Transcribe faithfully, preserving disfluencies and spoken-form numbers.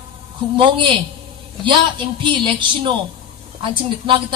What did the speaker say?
Kumonge ya M P election o anching nikna gita.